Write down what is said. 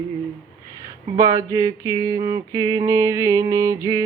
বাজে কিঙ্কিনি রিনি।